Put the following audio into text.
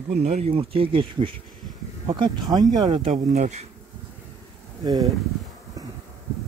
Bunlar yumurtaya geçmiş. Fakat hangi arada bunlar?